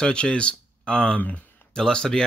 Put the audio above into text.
Such as The Lust of the